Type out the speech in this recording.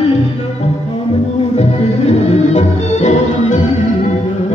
Amor que llena de luz toda mi vida.